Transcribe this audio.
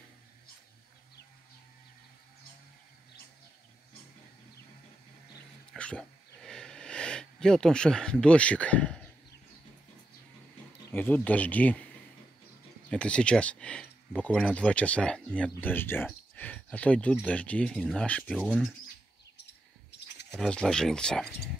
Что? Дело в том, что дождик. Идут дожди. Это сейчас буквально 2 часа нет дождя. А то идут дожди, и наш пион разложился.